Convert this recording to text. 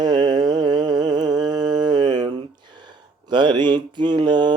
தரிக்கில.